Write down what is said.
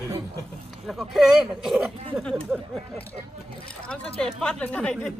แล้วก็เคแล้วก็เอ อันสเตฟัสยังไงดิ